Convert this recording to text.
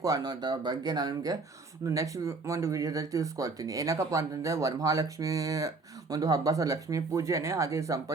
ಅನ್ನೋದರ ಬಗ್ಗೆ ನಾನು ನಿಮಗೆ ಒಂದು ನೆಕ್ಸ್ಟ್ ಒಂದು ವಿಡಿಯೋದಲ್ಲಿ ತಿಳಿಸ್ಕೊಡ್ತೀನಿ. ಏನಕ್ಕಪ್ಪ ಅಂತಂದರೆ, ವರಮಹಾಲಕ್ಷ್ಮಿ ಒಂದು ಹಬ್ಬ ಸಹ ಲಕ್ಷ್ಮೀ ಪೂಜೆನೇ, ಹಾಗೆ ಸಂಪತ್.